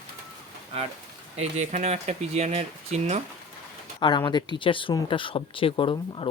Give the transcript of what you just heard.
আর এই যে এখানেও একটা পিজিয়ানের চিহ্ন। আর আমাদের টিচার্স রুমটা সবচেয়ে গরম, আর।